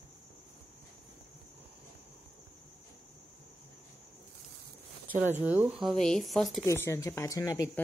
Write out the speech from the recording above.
ચલો, જોયું. હવે ફર્સ્ટ ક્વેશ્ચન છે પાછળના પેજ પર.